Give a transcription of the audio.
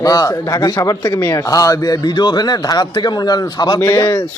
ঢাকা সাভার থেকে মেয়ে আসছে। হ্যাঁ, ভিডিও ফেনে ঢাকার থেকে মনে করেন সাভার থেকে। মেয়ে।